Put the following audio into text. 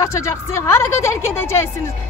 Qaçacaqsınız? Hara qədər gedəcəksiniz?